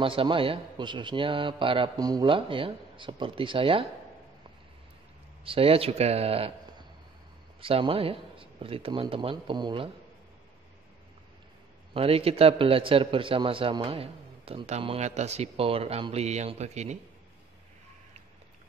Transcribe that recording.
Sama-sama ya, khususnya para pemula ya, seperti saya. Saya juga sama ya, seperti teman-teman pemula. Mari kita belajar bersama-sama ya tentang mengatasi power ampli yang begini.